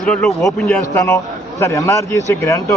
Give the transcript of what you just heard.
రోజుల్లో ఓపెన్ చేస్తాను sir. NREGS grant.